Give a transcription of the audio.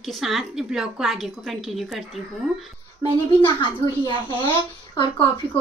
के साथ ब्लॉग को आगे को कंटिन्यू करती हूँ। मैंने भी नहा धो लिया है और कॉफ़ी को।